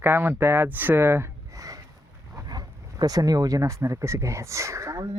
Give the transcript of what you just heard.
काय म्हणताय आज कसं नियोजन असणार आहे, कसं काय आज? चांगलं.